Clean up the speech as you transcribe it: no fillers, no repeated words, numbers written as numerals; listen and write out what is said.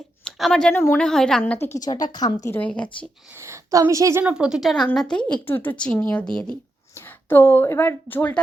আমার যেন মনে হয় রান্নাতে কিছু একটা খামতি রয়ে গেছে। তো আমি সেই জন্য প্রতিটা রান্নাতেই একটু একটু চিনিও দিয়ে দিই। তো এবার ঝোলটা।